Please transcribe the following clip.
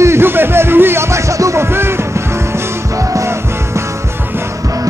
Rio Vermelho e a Baixa do Bonfim.